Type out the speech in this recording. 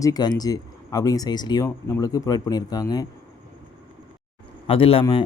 5க்கு 5 அப்படிங்கிற சைஸ்லேயும் நம்மளுக்கு ப்ரொவைட் பண்ணியிருக்காங்க. அது இல்லாமல்.